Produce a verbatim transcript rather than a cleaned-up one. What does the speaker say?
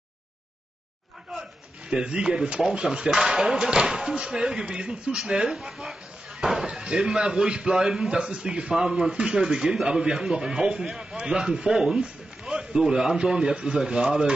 Der Sieger des Baumstammstechens. Oh, das ist zu schnell gewesen, zu schnell. Immer ruhig bleiben, das ist die Gefahr, wenn man zu schnell beginnt. Aber wir haben noch einen Haufen Sachen vor uns. So, der Anton, jetzt ist er gerade.